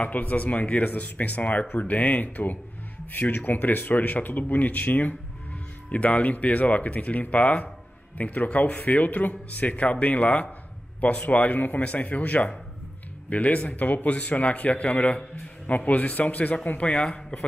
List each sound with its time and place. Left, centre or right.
0.0 s a man's voice: left